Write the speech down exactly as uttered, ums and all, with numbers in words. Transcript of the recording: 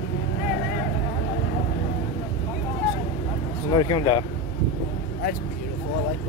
Sånn der. That's beautiful. I like.